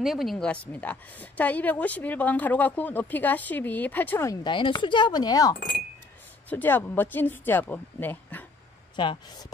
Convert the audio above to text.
국내분인 것 같습니다. 자, 251번 가로가 9, 높이가 12, 8,000원입니다. 얘는 수제화분이에요. 수제화분, 멋진 수제화분. 네. 자,